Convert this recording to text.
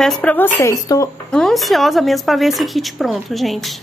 Peço pra vocês, tô ansiosa mesmo pra ver esse kit pronto, gente.